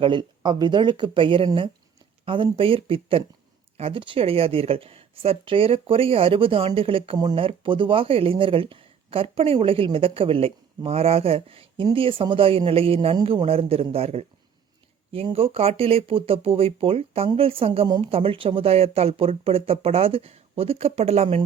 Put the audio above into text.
அவ்விதழுக்கு பெயர் என்ன? அதன் பெயர் பித்தன். அதிர்ச்சி அடையாதீர்கள். சற்றேறக்குறைய 60 ஆண்டுகளுக்கு முன்னர் பொதுவாக இளைஞர்கள் கற்பனை உலகில் மிதக்கவில்லை. மாறாக இந்திய சமுதாய நிலையை நன்கு உணர்ந்திருந்தார்கள். எங்கோ காட்டிலே பூத்த பூவைப் போல் தங்கள் சங்கமும் தமிழ்ச் சமுதாயத்தால் பொருட்படுத்தப்படாது ஒதுக்கப்படலாம்.